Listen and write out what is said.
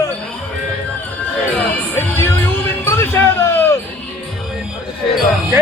എംജിയുവിൻ പ്രതിഷേധം.